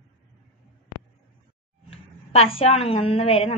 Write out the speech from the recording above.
പശ ഉണങ്ങുന്നത് വരെ.